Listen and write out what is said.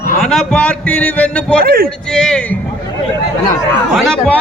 మన పార్టీని వెన్నుపోటు పొడిచి మన.